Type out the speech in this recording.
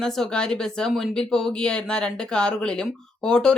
സ്വകാര്യ ബസ് മുൻപിൽ പോവുകയായിരുന്ന രണ്ട് കാറുകളിലും ഓട്ടോ.